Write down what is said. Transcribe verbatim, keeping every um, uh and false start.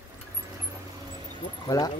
Wala.